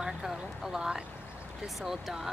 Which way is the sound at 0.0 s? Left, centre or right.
Centre.